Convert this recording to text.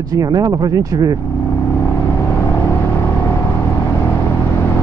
Nela pra gente ver.